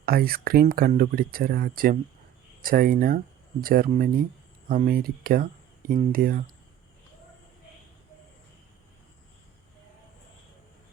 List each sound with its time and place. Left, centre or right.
0.0 s speech: right